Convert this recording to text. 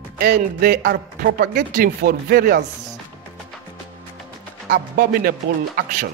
And they are propagating for various abominable actions.